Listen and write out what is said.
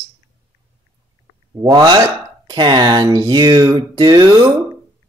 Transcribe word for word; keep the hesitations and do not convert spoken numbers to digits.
What can you do?